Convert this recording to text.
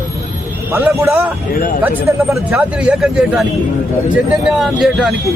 మళ్ళా కూడా ఖచ్చితంగా మన జాతిని ఏకం చేయడానికి, చైతన్యం చేయడానికి.